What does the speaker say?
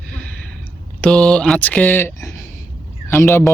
তো আজকে আমরা।